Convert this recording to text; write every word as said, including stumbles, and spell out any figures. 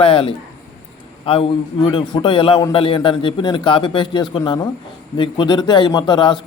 రాయాలి. ఆ వీడి ఫోటో ఎలా ఉండాలి ఏంటని చెప్పి నేను కాపీ పేస్ట్ చేసుకున్నాను. మీకు కుదిరితే అవి మొత్తం రాసు.